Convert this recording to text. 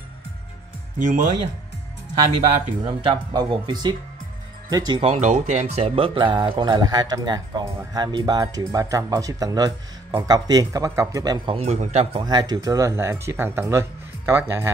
Như mới nha. 23 triệu 500 bao gồm phí ship. Nếu chuyển khoản đủ thì em sẽ bớt là con này là 200 ngàn, còn 23 triệu 300 bao ship tận nơi. Còn cọc tiền các bác cọc giúp em khoảng 10%, khoảng 2 triệu trở lên là em ship hàng tận nơi. Các bác nhận hàng.